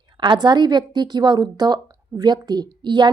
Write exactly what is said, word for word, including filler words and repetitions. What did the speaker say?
आजारी व्यक्ती किंवा वृद्ध व्यक्ती.